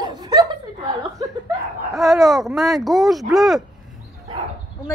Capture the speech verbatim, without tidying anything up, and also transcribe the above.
C'est toi alors. Alors, main gauche bleue. On a